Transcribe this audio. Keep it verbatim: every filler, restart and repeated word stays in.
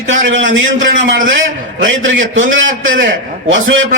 ಅಧಿಕಾರಿಗಳನ್ನ ನಿಯಂತ್ರಣ ಮಾಡದೆ ರೈತರಿಗೆ ತೊಂದರೆ ಆಗ್ತಾ ಇದೆ. ಹೊಸವೆ.